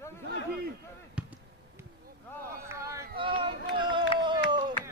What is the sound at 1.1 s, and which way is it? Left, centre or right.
Basketball bounce, centre.